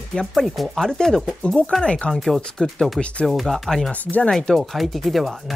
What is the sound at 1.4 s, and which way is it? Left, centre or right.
Speech, left.